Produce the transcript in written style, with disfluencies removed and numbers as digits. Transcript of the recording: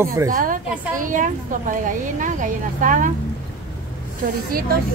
Asada, costilla, sopa de gallina, gallina asada, choricitos.